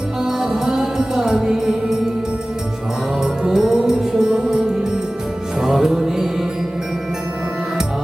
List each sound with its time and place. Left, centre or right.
0.2 s music: centre
3.4 s music: centre